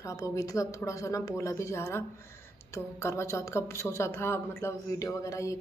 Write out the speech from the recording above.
खराब हो गई थी, तो अब थोड़ा सा ना बोला भी जा रहा। तो करवा चौथ का सोचा था मतलब वीडियो वगैरह ये।